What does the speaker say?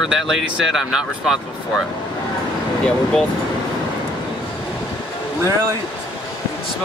That lady said, I'm not responsible for it. Yeah, we're both. Literally, it smells.